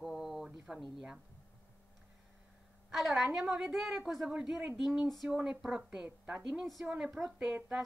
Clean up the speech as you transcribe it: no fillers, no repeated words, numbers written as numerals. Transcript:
Di famiglia. Allora, andiamo a vedere cosa vuol dire dimensione protetta. Dimensione protetta.